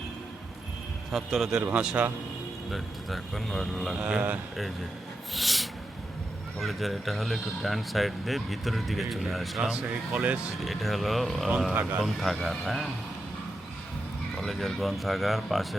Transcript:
ছাত্রদের ভাষা। দেখতে থাকুন, ভালো লাগবে। এই যে কলেজের এটা হলো একটু ডান সাইড দিয়ে ভিতরের দিকে চলে আসলাম। রাজশাহী কলেজ। এটা হলো গ্রন্থাগার। গ্রন্থাগার, হ্যাঁ, কলেজের গ্রন্থাগার পাশে।